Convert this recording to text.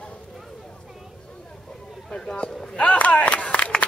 Like that. Nice!